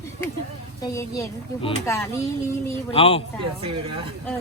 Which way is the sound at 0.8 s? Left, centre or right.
Centre.